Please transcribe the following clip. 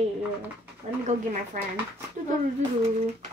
Let me go get my friend.